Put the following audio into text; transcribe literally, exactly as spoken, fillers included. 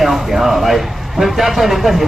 行来，回家做人阁是。